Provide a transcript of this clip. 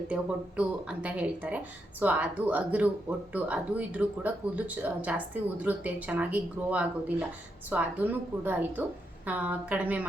ಹೊಟ್ಟು ಅಂತ ಹೇಳ್ತಾರೆ. ಸೊ ಅದು ಅಗರು ಹೊಟ್ಟು ಅದು ಇದ್ದರೂ ಕೂಡ ಕೂದಲು ಜಾಸ್ತಿ ಉದುರುತ್ತೆ, ಚೆನ್ನಾಗಿ ಗ್ರೋ ಆಗೋದಿಲ್ಲ. ಸೊ ಅದನ್ನು ಕೂಡ ಇದು ಕಡಿಮೆ.